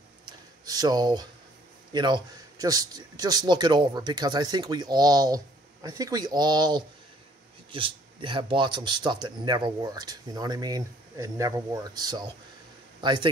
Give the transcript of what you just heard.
So, you know, just look it over, because I think we all just have bought some stuff that never worked. You know what I mean? It never worked. So I think.